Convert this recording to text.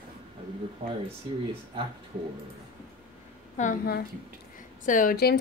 That would require a serious actor. Uh-huh. So James.